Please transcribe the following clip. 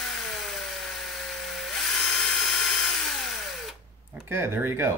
Okay, there you go.